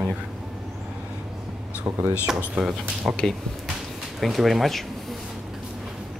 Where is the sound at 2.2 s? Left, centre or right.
Centre.